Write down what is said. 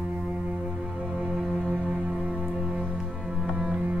(no speech)